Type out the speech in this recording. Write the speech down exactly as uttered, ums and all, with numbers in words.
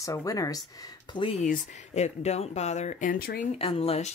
So winners, please, if don't bother entering unless